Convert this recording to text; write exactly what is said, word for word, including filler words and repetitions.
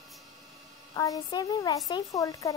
और इसे भी वैसे ही फोल्ड करें।